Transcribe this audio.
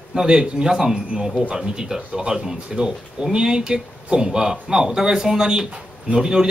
なので、皆さんの方から見ていただくと分かると思うんですけど、お見合い結婚は、まあ、お互いそんなにノリノリ。